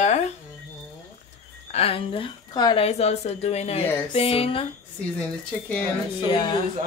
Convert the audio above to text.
And Carla is also doing her thing. Seasoning the chicken. So we use